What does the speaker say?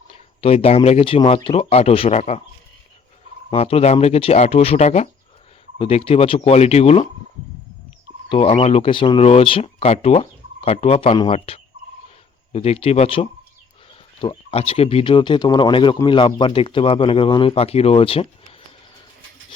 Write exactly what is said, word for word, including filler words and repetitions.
তো এর দাম রেখেছি মাত্র আঠেরোশো টাকা, মাত্র দাম রেখেছি আঠেরোশো টাকা। তো দেখতেই পাচ্ছ কোয়ালিটিগুলো। তো আমার লোকেশন রয়েছে কাটোয়া, কাটোয়া পানুহাট। তো দেখতেই পাচ্ছ। তো আজকে ভিডিওতে তোমরা অনেক রকমই লাভবার দেখতে পাবে, অনেক রকমের পাখি রয়েছে।